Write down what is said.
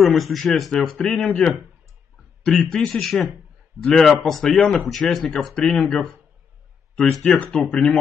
Стоимость участия в тренинге 3000 для постоянных участников тренингов, то есть тех, кто принимал.